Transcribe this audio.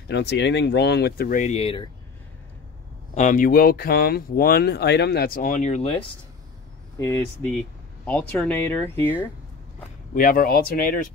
I don't see anything wrong with the radiator. You will come, one item that's on your list is the alternator here. We have our alternators.